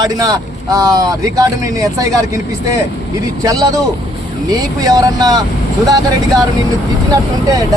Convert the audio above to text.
ఆడిన రికార్డుని నేను ఎస్ఐ గారికి వినిపిస్తే ఇది చెల్లదు, నీకు ఎవరన్నా సుధాకర్ రెడ్డి గారు నిన్ను తిట్టినట్టుంటే.